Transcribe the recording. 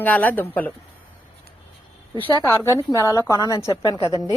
బంగాళాదుంపలు Visakha organic మేళాలో కొనాలని చెప్పాను కదండి.